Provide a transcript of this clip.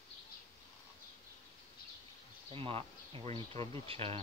Acum voi introduce.